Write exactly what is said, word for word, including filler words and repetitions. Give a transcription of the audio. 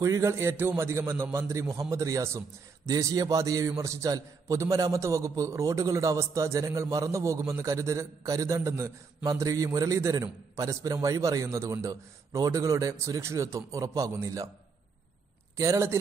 കുഴികൾ ഏറ്റവും അധികമെന്ന് മന്ത്രി മുഹമ്മദ് റിയാസും ദേശീയപാതയെ വിമർശിച്ചാൽ പൊതുമരാമത്ത് വകുപ്പ് റോഡുകളുടെ അവസ്ഥ ജനങ്ങൾ മറന്നുപോകുമെന്ന് കരുത കരുതണ്ടെന്ന് മന്ത്രി വി മുരളീധരനും പരസ്പരം വഴി പറയുന്നതുകൊണ്ട് റോഡുകളുടെ സുരക്ഷിതത്വം ഉറപ്പാകുന്നില്ല. കേരളത്തിൽ.